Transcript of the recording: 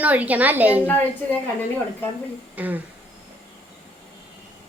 ഒഴിക്കണം അല്ലേ? എണ്ണ ഒഴിച്ച് ഞാൻ കണ്ണന് കൊടുക്കാൻ പോയി. ആ.